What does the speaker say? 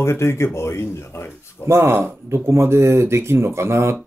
げていけばいいんじゃないですか。まあ、どこまでできんのかな。